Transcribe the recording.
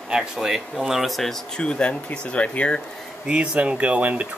Actually, you'll notice there's two then pieces right here. These then go in between.